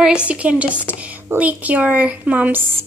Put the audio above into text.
Course, you can just lick your mom's